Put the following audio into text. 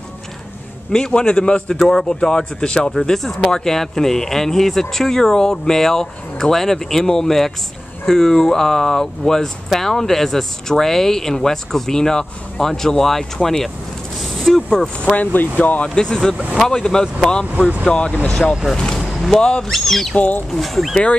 Meet one of the most adorable dogs at the shelter. This is Mark Anthony, and he's a 2-year-old male Glen of Imaal mix who was found as a stray in West Covina on July 20th. Super friendly dog. This is probably the most bomb-proof dog in the shelter. Loves people, very